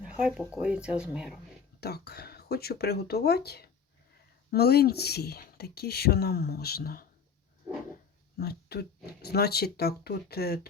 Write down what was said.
Нехай покоїться з миром. Так, хочу приготувати млинці, такі, що нам можна. Тут, значить так, тут.